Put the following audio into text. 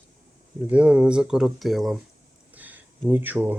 Людина не закоротила нічого.